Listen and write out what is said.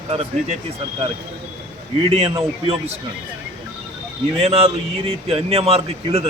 ಸರ್ಕಾರ, ಬಿಜೆಪಿ ಸರ್ಕಾರಕ್ಕೆ ಇಡಿಯನ್ನು ಉಪಯೋಗಿಸ್ಕೊಂಡು ನೀವೇನಾದರೂ ಈ ರೀತಿ ಅನ್ಯ ಮಾರ್ಗಕ್ಕೆ ಇಳಿದ್ರೆ.